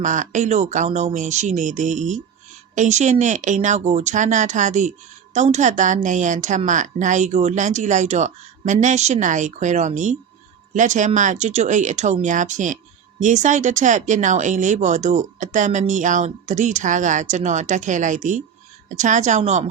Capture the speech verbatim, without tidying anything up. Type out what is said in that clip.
မှာအိပ်လို့ကောင်းတုန်းပင်ရှိနေသေး၏။အိမ်ရှေ့နှင့်အိမ်နောက်ကိုခြားနားထားသည့်သုံးထပ်သားနံရံထက်မှနာရီကိုလှမ်းကြည့်လိုက်တော့မနက်ရှစ်နာရီခွဲတော့မည်။လက်ထဲမှကြွပ်ကြွပ်အိတ်အထုပ်များဖြင့်မြေစိုက်တစ်ထပ်ပျဉ်ထောင်အိမ်လေးပေါ်သို့အသံမမြည်အောင်သတိထားကာကျွန်တော်တက်ခဲ့လိုက်သည်။အခြားကြောင့်တော့။